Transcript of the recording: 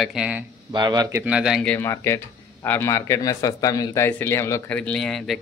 रखे हैं, बार बार कितना जाएंगे मार्केट, और मार्केट में सस्ता मिलता है इसलिए हम लोग खरीद लिए हैं। देख।